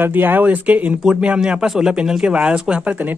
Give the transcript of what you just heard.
कर दिया है और इसके इनपुट में हमने यहाँ पर सोलर पैनल के वायर्स को यहाँ पर कनेक्ट।